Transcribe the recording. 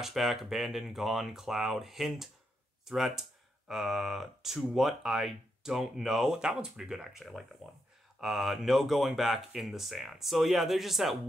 Flashback, Abandon, Gone, Cloud, Hint, Threat, To What I Don't Know. That one's pretty good, actually. I like that one. No Going Back, In the Sand. So yeah, there's just that.